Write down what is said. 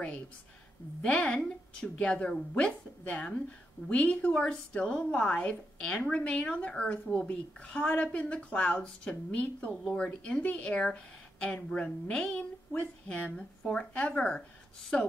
Graves. Then, together with them, we who are still alive and remain on the earth will be caught up in the clouds to meet the Lord in the air and remain with him forever. So